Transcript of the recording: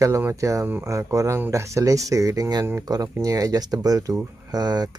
Kalau macam korang dah selesa dengan korang punya adjustable tu,